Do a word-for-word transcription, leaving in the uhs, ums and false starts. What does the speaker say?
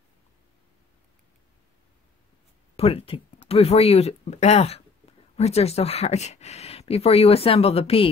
put it to, before you, ugh, words are so hard, before you assemble the piece.